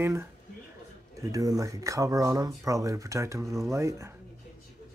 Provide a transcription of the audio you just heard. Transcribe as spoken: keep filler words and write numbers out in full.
They're doing like a cover on them, probably to protect them from the light.